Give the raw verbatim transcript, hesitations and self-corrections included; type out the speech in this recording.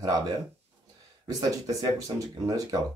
Hrábě. Vystačíte si, jak už jsem říkal, neříkal.